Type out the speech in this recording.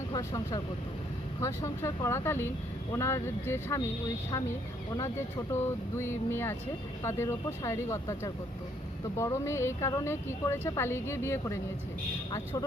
ঘর সংসার করতো। ঘর সংসার করাকালীন ওনার যে স্বামী, ওই স্বামী ওনার যে ছোট দুই মেয়ে আছে তাদের ওপর শারীরিক অত্যাচার করতো। তো বড় মেয়ে এই কারণে কি করেছে, পালিয়ে গিয়ে বিয়ে করে নিয়েছে। আর ছোট